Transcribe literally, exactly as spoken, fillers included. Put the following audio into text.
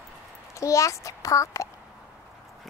He has to pop it.